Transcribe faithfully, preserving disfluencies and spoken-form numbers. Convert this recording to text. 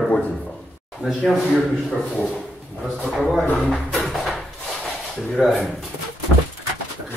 Работе. Начнем с верхних шкафов. Распаковали и собираем.